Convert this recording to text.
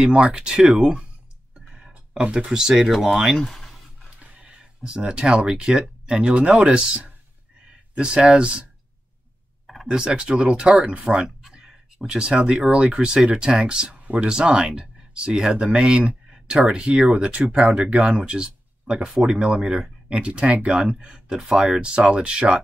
Mark II of the Crusader line. This is an Italeri kit, and you'll notice this has this extra little turret in front, which is how the early Crusader tanks were designed. So you had the main turret here with a 2-pounder gun, which is like a 40 millimeter anti-tank gun that fired solid shot.